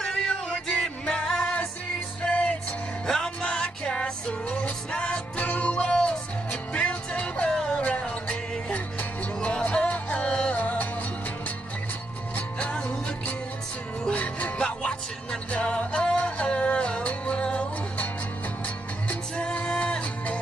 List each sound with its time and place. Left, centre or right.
0.0 s music: centre
5.4 s music: left
7.4 s music: centre
7.8 s music: left
12.4 s music: left
14.1 s music: left
19.0 s music: left